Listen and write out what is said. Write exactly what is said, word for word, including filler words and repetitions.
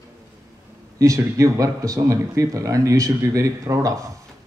You should give work to so many people and you should be very proud of.